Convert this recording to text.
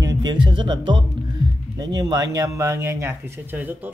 Nhưng tiếng sẽ rất là tốt. Nếu như mà anh em nghe nhạc thì sẽ chơi rất tốt.